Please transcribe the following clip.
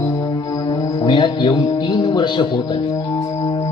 पुण्यात येऊन 3 वर्ष होत आली.